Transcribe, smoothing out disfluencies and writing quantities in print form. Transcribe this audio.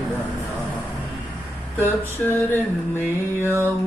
नाम, तब शरण में आऊं।